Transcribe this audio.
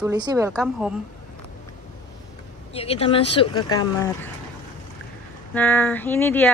Tulisi welcome home. Yuk kita masuk ke kamar. Nah, ini dia.